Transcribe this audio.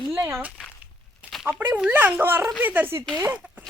இல்லையா? அப்படியே உள்ள அங்க வர்றப்பே தரிசித்து.